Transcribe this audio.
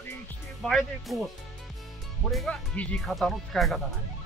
で来て前でこぼす。これが肘肩の使い方なんです。